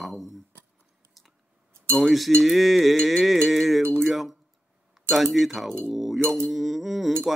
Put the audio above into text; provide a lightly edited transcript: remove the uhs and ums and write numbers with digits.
來時了約，但於頭用。